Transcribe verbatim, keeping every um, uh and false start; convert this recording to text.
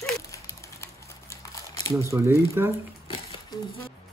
Unas oleitas.